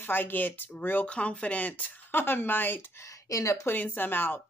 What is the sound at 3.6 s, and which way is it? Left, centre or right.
Speech, left.